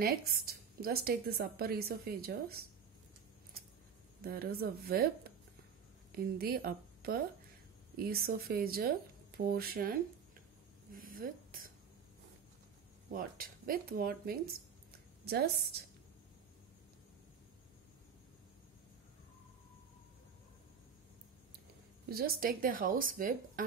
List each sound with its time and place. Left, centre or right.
0.0 s a woman's voice: right
4.2 s a woman's voice: right
10.9 s a sound: right
13.1 s speech: right
22.1 s speech: right